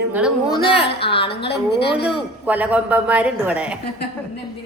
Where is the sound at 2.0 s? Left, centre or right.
Centre.